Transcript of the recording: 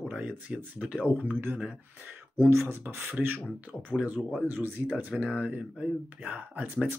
Oder jetzt wird er auch müde, ne? Unfassbar frisch und obwohl er so sieht, als wenn er ja, als Metzger.